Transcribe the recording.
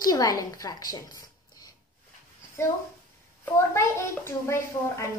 Equivalent fractions. So 4 by 8, 2 by 4 and